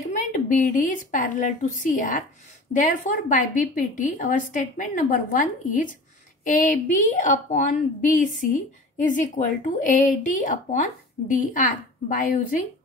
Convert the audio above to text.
Segment BD is parallel to CR. Therefore, by BPT, our statement number 1 is AB upon BC is equal to AD upon DR by using